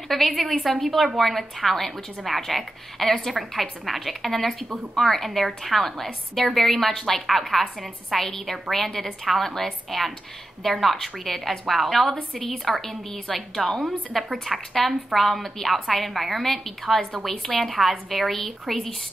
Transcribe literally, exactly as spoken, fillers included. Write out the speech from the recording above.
But basically, some people are born with talent, which is a magic, and there's different types of magic. And then there's people who aren't, and they're talentless. They're very much like outcasted in society. They're branded as talentless, and they're not treated as well. And all of the cities are in these like domes that protect them from the outside environment because the wasteland has very crazy